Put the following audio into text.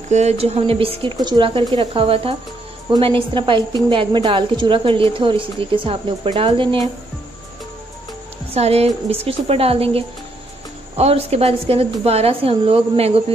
जो हमने बिस्किट को चूरा करके रखा हुआ था वो मैंने इस तरह पाइपिंग बैग में डाल के चूरा कर लिए थे और इसी तरीके से आपने ऊपर डाल देने हैं। सारे बिस्किट्स ऊपर डाल देंगे और उसके बाद इसके अंदर दोबारा से हम लोग मैंगो।